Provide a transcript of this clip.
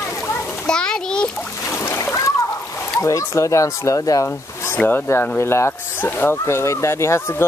Daddy. Wait, slow down, slow down. Slow down, relax. Okay, wait, Daddy has to go.